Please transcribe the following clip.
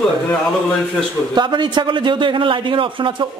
এখানে আলোগুলো রিফ্রেশ করবে। তো আপনার ইচ্ছা করলে যেহেতু এখানে লাইটিং এর অপশন আছে,